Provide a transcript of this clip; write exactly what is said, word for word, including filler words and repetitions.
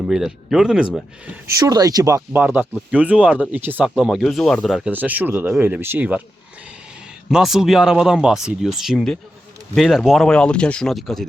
Beyler. Gördünüz mü? Şurada iki bak bardaklık gözü vardır. İki saklama gözü vardır arkadaşlar. Şurada da böyle bir şey var. Nasıl bir arabadan bahsediyoruz şimdi? Beyler, bu arabayı alırken şuna dikkat edin.